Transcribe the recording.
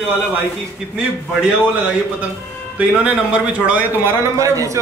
वाला भाई की कितनी बढ़िया वो लगाई है पतंग। तो इन्होंने नंबर भी छोड़ा हुआ है, तुम्हारा नंबर है?